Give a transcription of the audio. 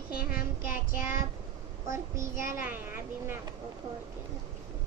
हम केचप और पिज़्ज़ा लाए हैं। अभी मैं आपको खोल के।